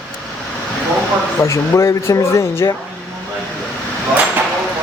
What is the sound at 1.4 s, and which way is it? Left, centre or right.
A man's voice, left.